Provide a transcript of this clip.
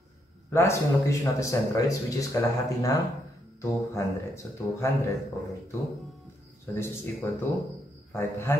Plus yung location natin centroids, which is kalahati ng 200. So, 200 over 2. So, this is equal to 500.